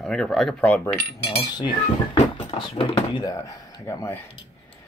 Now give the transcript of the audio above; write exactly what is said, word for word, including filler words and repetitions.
I could, I could probably break. Let's see. Let's see if I can do that. I got my.